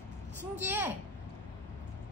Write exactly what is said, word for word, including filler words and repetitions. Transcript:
신기해.